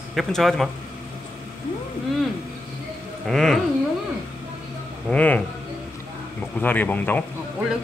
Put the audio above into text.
예쁜 척 하지 마. 뭐 고사리에 먹는다고? 원래.